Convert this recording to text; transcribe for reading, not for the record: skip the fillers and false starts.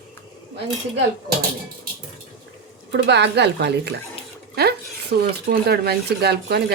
మంచిగా కలుపుకోవాలి. ఇప్పుడు బాగా కలపాలి ఇట్లా. స్పూన్ తోటి మంచిగా కలుపుకొని.